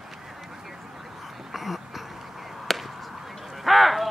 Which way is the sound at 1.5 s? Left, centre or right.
Centre.